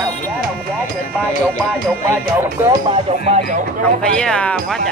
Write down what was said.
Không khí quá trời.